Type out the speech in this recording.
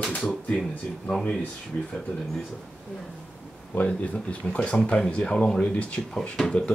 It's so thin, you see. Normally it should be fatter than this. Yeah. Well, it's been quite some time, is it? How long already this cheek pouch inverted?